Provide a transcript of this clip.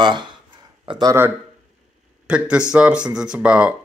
I thought I'd pick this up since it's about